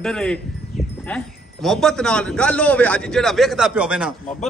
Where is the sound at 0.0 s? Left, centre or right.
Centre.